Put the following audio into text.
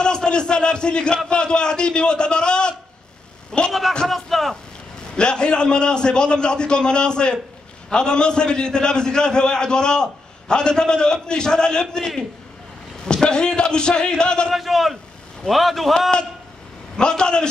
خلصنا لسه لابسين الجرافات وقاعدين بمؤتمرات، والله ما خلصنا. لاحين على المناصب، والله بنعطيكم مناصب. هذا المنصب اللي انت لابس جرافه وقاعد وراه، هذا ثمنه ابني، شلل ابني، وشهيد أبو الشهيد هذا الرجل، وهذا وهذا ما طلعنا.